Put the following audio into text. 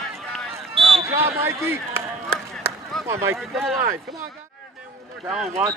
Good job, Mikey. Come on, Mikey, come alive. Come on, guys. Callan, watch.